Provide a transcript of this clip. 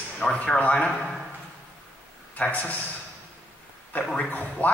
North Carolina, Texas, that require.